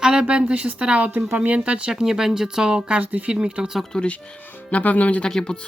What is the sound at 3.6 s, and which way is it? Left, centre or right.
Speech, right.